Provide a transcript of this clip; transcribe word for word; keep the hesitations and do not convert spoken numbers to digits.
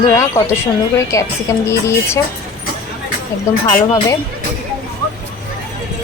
বন্ধুরা, কত সুন্দর করে ক্যাপসিকাম দিয়ে দিয়েছে একদম ভালোভাবে।